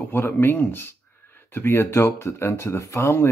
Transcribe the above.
What it means to be adopted into the family.